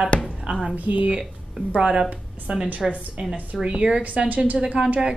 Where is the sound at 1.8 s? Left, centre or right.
Right.